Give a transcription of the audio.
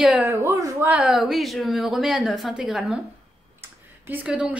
Oh joie, oui, je me remets à neuf intégralement. Puisque donc